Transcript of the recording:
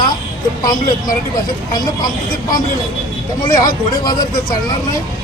ते पांबलेत, मराठी भाषेत अन्न पांबते ते पांबलेलं आहे. त्यामुळे हा घोडे बाजार इथे चालणार नाही.